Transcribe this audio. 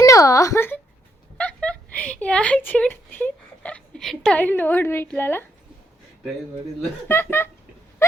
ಯಾಕೆ ಚುಡ್ತಿ? Time ನೋಡ್ಬಿಟ್ಲಲ್ಲ. Time ಮಾಡಿಲ್ಲ.